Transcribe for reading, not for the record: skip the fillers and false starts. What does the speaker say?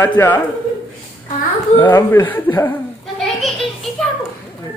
Aja. Ambil aja. Ini aku.